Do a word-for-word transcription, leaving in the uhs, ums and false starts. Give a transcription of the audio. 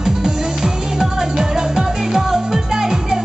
苦しみも喜びも二人で。